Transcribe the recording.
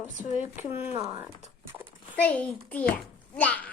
В свою кімнатку. Та йди.